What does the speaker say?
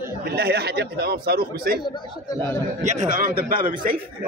بالله أحد يقف أمام صاروخ بسيف؟ يقف أمام دبابة بسيف؟